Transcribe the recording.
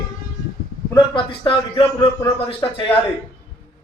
పునర్ప్రతిష్ఠ, విగ్రహ పునర్ప్రతిష్ఠ చేయాలి.